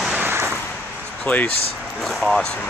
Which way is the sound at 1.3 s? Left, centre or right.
Left.